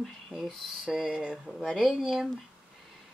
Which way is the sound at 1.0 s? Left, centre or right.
Centre.